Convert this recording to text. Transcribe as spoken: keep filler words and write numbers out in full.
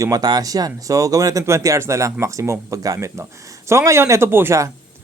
Mataas yan. So, gawin natin twenty hours na lang maximum paggamit, no? So, ngayon, ito po siya.